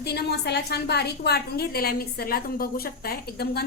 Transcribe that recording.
तिनं मसाला छान बारीक वाटून घेतलेला आहे मिक्सरला, तुम्ही बघू शकताय एकदम.